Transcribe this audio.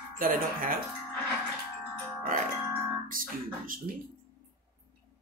that I don't have. Alright, excuse me.